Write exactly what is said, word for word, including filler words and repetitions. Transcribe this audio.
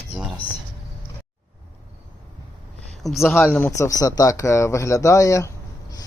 Зараз. От в загальному це все так е, виглядає.